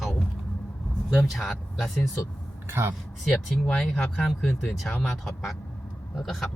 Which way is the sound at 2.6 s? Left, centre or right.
Right.